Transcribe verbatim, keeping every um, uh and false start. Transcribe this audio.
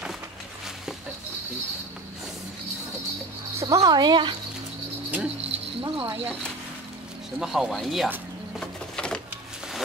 什么好玩意啊？嗯？什么好玩意？什么好玩意啊？